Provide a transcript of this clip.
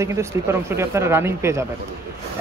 কিন্তু স্লিপের অংশটি আপনারা রানিং পেয়ে যাবেন।